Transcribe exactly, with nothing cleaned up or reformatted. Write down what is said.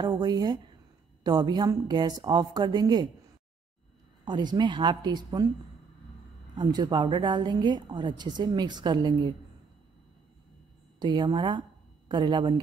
हो गई है। तो अभी हम गैस ऑफ कर देंगे और इसमें हाफ टी स्पून अमचूर पाउडर डाल देंगे और अच्छे से मिक्स कर लेंगे। तो ये हमारा करेला बन।